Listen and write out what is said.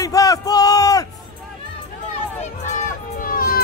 Passports!